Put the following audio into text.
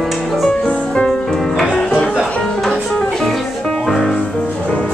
Oh yeah, I looked down. More.